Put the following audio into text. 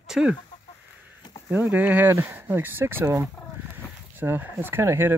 Two. The other day I had like 6 of them. So it's kind of hit